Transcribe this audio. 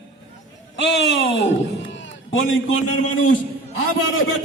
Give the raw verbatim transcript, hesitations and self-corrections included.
ও bowling corner মানুষ আবারও।